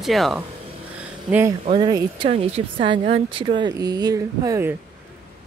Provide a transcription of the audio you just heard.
네, 오늘은 2024년 7월 2일 화요일.